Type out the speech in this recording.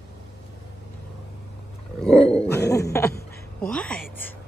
What?